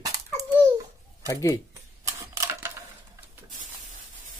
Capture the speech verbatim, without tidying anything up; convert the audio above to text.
Huggy.